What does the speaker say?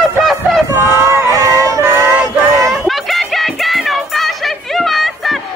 Justice for immigrants! No KKK, no fascist USA!